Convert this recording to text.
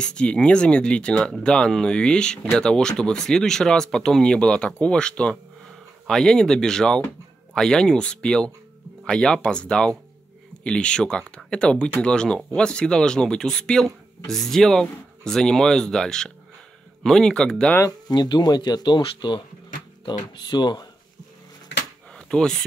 Незамедлительно данную вещь для того, чтобы в следующий раз потом не было такого, что «а я не добежал», «а я не успел», «а я опоздал» или еще как-то. Этого быть не должно. У вас всегда должно быть «успел», «сделал», «занимаюсь дальше». Но никогда не думайте о том, что там все то, сё.